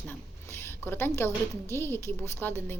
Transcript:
Коротенький алгоритм дій, який був складений.